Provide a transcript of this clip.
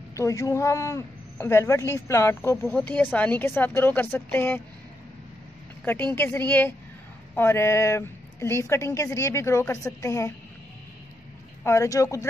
तो यूँ हम velvet leaf plant को बहुत ही आसानी के साथ ग्रो कर सकते हैं, कटिंग के ज़रिए और लीफ कटिंग के ज़रिए भी ग्रो कर सकते हैं। और जो कुदरत।